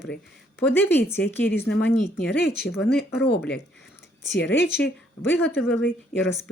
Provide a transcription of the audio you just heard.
Подивіться, які різноманітні речі вони роблять. Ці речі виготовили і розписали.